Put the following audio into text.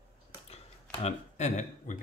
And in it we